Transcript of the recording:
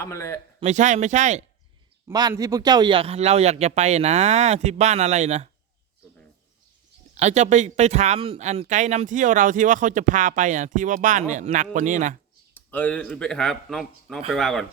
มันแหละ ไม่ใช่ไม่ใช่ บ้านที่พวกเจ้าอยากเราอยากจะไปนะ ที่บ้านอะไรนะ เอาจะไปถามอันไกด์นำเที่ยวเราที่ว่าเขาจะพาไปนะที่ว่าบ้านเนี่ยหนักกว่านี้นะ เออไปหาน้องน้องไปว่าก่อน